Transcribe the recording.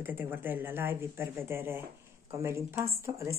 Potete guardare la live per vedere com'è l'impasto. Adesso.